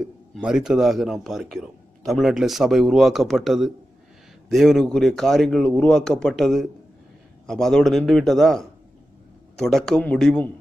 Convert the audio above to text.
மரித்ததாக நாம் பார்க்கிறோம். தமிழ்நாட்டில் சபை உருவாக்கப்பட்டது, தேவனுக்குரிய காரியங்கள் உருவாக்கப்பட்டது. அப்போ அதோடு நின்று விட்டதா? தொடக்கம் முடிவும்.